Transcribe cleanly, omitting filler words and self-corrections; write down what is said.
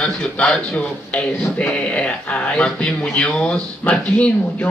Ignacio Tacho, Martín Muñoz. Martín Muñoz.